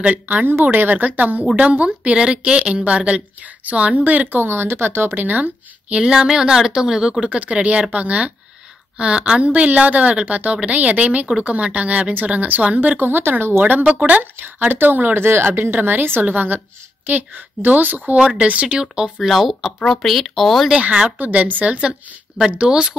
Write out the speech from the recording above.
அன்பு உடையவர்கள் தம் உடம்பும் பிறருக்கே என்பார்கள். ஸோ அன்பு இருக்கவங்க வந்து பார்த்தோம் அப்படின்னா எல்லாமே வந்து அடுத்தவங்களுக்கு கொடுக்கறதுக்கு ரெடியாக இருப்பாங்க. அன்பு இல்லாதவர்கள் பார்த்தோம் அப்படின்னா எதையுமே கொடுக்க மாட்டாங்க அப்படின்னு சொல்கிறாங்க. ஸோ அன்பு இருக்கவங்க தன்னோட உடம்ப கூட அடுத்தவங்களோடது அப்படின்ற மாதிரி சொல்லுவாங்க. Okay, those who are destitute of love appropriate all they have to themselves, but those who